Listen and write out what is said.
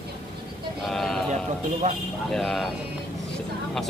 Di-upload dulu, Pak. Ya.